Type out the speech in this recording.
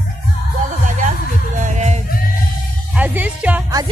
Глаза завязывают и ныряют. А здесь что? А здесь